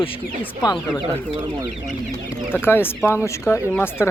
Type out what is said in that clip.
Іспанка така. Така іспаночка і мастер.